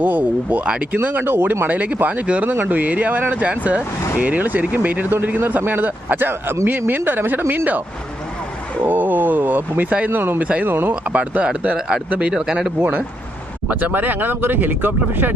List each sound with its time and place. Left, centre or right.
0.0 s speech: right
1.0 s speech: right
8.8 s speech: right
10.4 s speech: right
10.7 s speech: right
11.1 s speech: right
12.3 s speech: centre
13.7 s speech: right